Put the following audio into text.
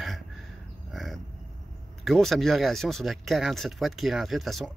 Grosse amélioration sur la 47 watts qui rentrait de façon